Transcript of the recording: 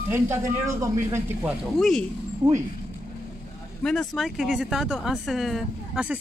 30 de enero de 2024. Uy. Uy. Menos mal que he visitado hace.